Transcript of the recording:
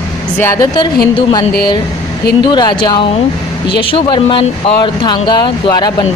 ज़्यादातर हिंदू मंदिर हिंदू राजाओं यशोवर्मन और धांगा द्वारा